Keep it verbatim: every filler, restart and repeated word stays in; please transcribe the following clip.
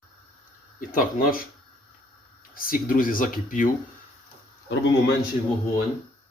І так, наш сік, друзі, закипів. Робимо менший вогонь.